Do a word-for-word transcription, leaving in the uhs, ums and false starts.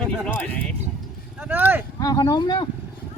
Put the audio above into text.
ร้อยไหน เอาขนมแล้ว